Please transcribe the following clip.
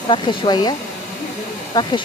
رخي شوية، رخي.